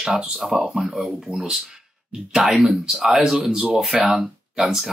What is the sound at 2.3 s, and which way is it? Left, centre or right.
Speech, centre.